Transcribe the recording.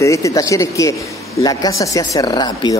De este taller es que la casa se hace rápido.